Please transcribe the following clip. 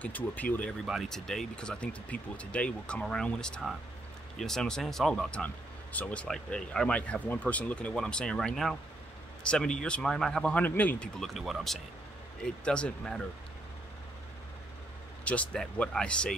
To appeal to everybody today, because I think the people today will come around when it's time. You understand what I'm saying? It's all about timing. So it's like, hey, I might have one person looking at what I'm saying right now. 70 years from now, I might have 100 million people looking at what I'm saying. It doesn't matter. Just that what I say